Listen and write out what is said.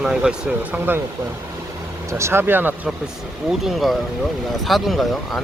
아이가 있어요. 상당히 예뻐요. 자, 샤비아나 트러플스 5두인가요? 이거 4두인가요?